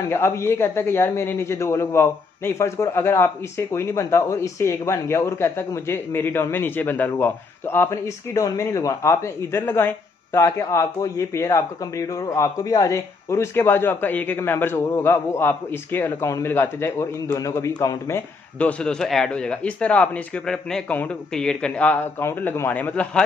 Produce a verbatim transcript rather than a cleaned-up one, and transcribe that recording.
गया। अब ये कहता है कि यार मेरे नीचे दो लगवाओ, नहीं फर्ज करो अगर आप इससे कोई नहीं बनता और इससे एक बन गया और कहता है कि मुझे मेरी डाउन में नीचे बंदा लगवाओ, तो आपने इसकी डाउन में नहीं लगवाना, आपने इधर लगाएं ताकि आपको ये पेयर आपका कंप्लीट हो और आपको भी आ जाए। और उसके बाद जो आपका एक एक मेंबर्स और होगा वो आपको इसके अकाउंट में लगाते जाए और इन दोनों को भी अकाउंट में दो सौ दो सौ ऐड हो जाएगा। इस तरह आपने इसके ऊपर अपने अकाउंट क्रिएट करने, अकाउंट लगवाने, मतलब हर।